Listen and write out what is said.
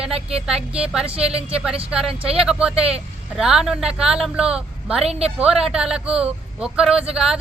వెనక్కి తగ్గి పరిశీలించి పరిష్కారం చేయకపోతే రానున్న కాలంలో మరిన్ని పోరాటాలకు ఒక్కరోజు కాదు.